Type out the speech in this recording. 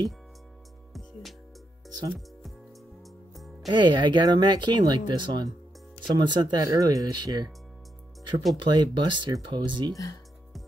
This one. Hey, I got a Matt Cain like this one. Someone sent that earlier this year. Triple play Buster Posey.